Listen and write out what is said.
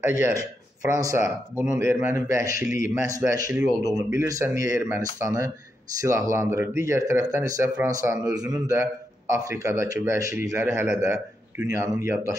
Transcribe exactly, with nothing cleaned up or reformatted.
Əgər Fransa bunun erməni vəhşiliyi, məhz vəhşilik olduğunu bilirsə, niyə Ermənistanı silahlandırır? Digər tərəfdən isə Fransanın özünün də Afrikadakı vəhşilikləri hələ də dünyanın yaddaşında.